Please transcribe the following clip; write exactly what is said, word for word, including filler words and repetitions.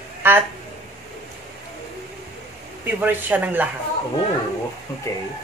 At favorite siya ng lahat. Oh, okay.